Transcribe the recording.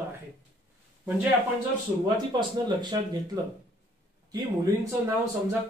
आहे. म्हणजे आपण जर सुरुवातीपासून लक्षात घेतलं की मुलींचं नाव समजा.